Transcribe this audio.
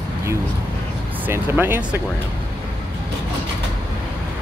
You send to my Instagram.